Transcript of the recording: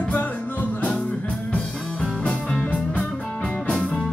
Everybody knows I'm here.